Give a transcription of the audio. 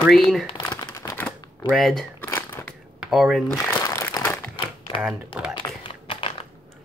Green, red, orange, and black.